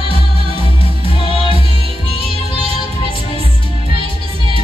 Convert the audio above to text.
For we need a little Christmas right this very.